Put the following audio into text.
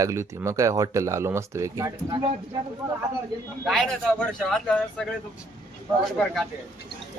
लागली होती. मग काय हॉटेलला आलो मस्तपैकी. काय नाही, वर्ष सगळे बरोबर खाते.